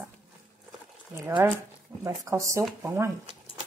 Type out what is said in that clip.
Melhor vai ficar o seu pão aí.